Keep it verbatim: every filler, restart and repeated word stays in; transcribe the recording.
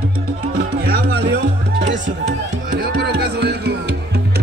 Ya valió eso. Valió, pero queso viejo.